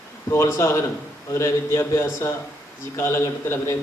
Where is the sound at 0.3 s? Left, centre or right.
Left.